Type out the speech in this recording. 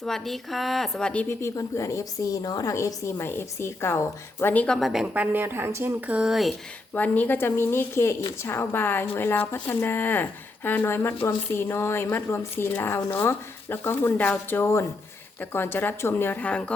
สวัสดีค่ะ สวัสดีพี่ๆเพื่อนๆ FC เนาะทาง FC ใหม่ FC เก่า วันนี้ก็มาแบ่งปันแนวทางเช่นเคย วันนี้ก็จะมีนิเคอิเช้าบ่ายหวยลาวพัฒนาฮานอยมัดรวม4น้อย มัดรวม4ลาวเนาะแล้วก็หุ้นดาวโจนส์แต่ก่อนจะรับชมแนวทางก็